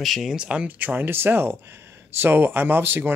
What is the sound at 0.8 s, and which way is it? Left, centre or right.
Speech, right.